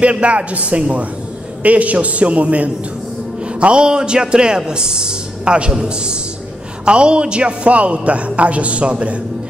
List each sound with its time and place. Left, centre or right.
0.0 s a man's voice: right